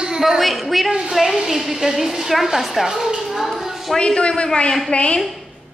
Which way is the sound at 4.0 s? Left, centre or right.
Left.